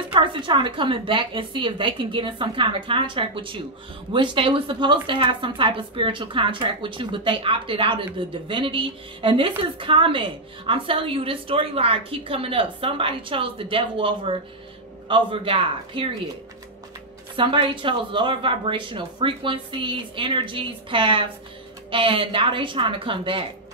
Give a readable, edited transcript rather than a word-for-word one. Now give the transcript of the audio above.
Person trying to come back and see if they can get in some kind of contract with you, which they were supposed to have some type of spiritual contract with you, but they opted out of the divinity. And this is common. I'm telling you, this storyline keep coming up. Somebody chose the devil over God, period. Somebody chose lower vibrational frequencies, energies, paths, and now they trying to come back.